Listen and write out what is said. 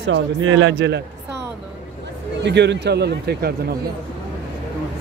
Sağ olun. İyi eğlenceler. Sağ olun. Bir görüntü alalım tekrardan abla.